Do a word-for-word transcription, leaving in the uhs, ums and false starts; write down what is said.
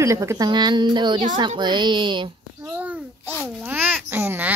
Udah pakai tangan do disap euy. Enak. Enak.